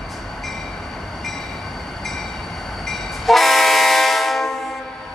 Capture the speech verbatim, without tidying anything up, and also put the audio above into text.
(no speech)